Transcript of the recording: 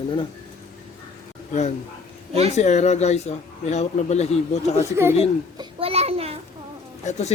Ano na. Yan. Ayan si Era, guys, oh. May hawak na balahibo, tsaka si Colleen. Wala na ako. Ito si